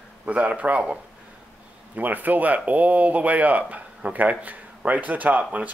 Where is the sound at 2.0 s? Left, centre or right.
Right.